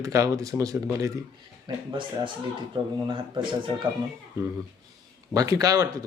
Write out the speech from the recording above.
काय होती समस्या तुम्हाला इथे? नाही, बस ॲसिडिटी प्रॉब्लेम म्हणून हातपाय चळचळ कापणं. बाकी काय वाटतं?